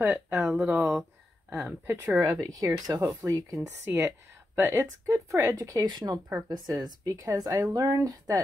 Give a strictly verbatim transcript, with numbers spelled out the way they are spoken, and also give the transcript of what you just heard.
Put a little um, picture of it here so hopefully you can see it. But it's good for educational purposes because I learned that.